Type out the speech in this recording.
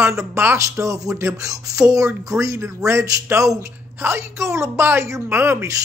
To buy stuff with them foreign green and red stones. How you gonna buy your mommy